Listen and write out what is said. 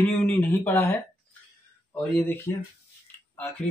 चीनी उनी नहीं पड़ा है। और ये देखिए आखिरी।